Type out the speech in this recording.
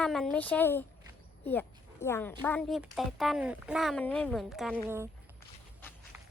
มันไม่ใช่ อย่างบ้านพี่ไตตันหน้ามันไม่เหมือนกันไง